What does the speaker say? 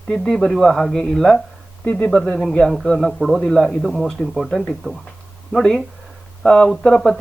ತಿದ್ದಿ ಬರೆಯುವ ಹಾಗೆ ಇಲ್ಲ. ತಿದ್ದಿ ಬರೆದ್ರೆ ನಿಮಗೆ ಅಂಕವನ್ನು ಕೊಡೋದಿಲ್ಲ. ಇದು ಮೋಸ್ಟ್ ಇಂಪಾರ್ಟೆಂಟ್ ಇತ್ತು ನೋಡಿ. ಉತ್ತರ.